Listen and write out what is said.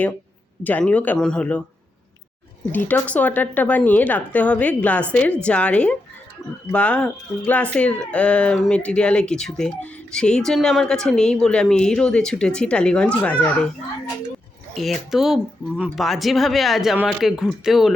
জানিও কেমন হলো। ডিটক্স ওয়াটারটা বানিয়ে রাখতে হবে গ্লাসের জারে বা গ্লাসের মেটেরিয়ালে কিছুতে। সেই জন্য আমার কাছে নেই বলে আমি এই রোদে ছুটেছি টালিগঞ্জ বাজারে। এত বাজেভাবে আজ আমাকে ঘুরতে হলো।